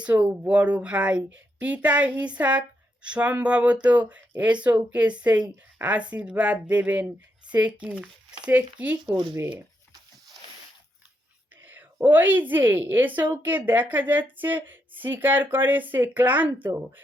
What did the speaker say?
এষৌ বড় ভাই। পিতা ইসাক সম্ভবত এষৌকে সেই আশীর্বাদ দেবেন। সে কি করবে? ওই যে এষৌকে দেখা যাচ্ছে শিকার করে, সে ক্লান্ত।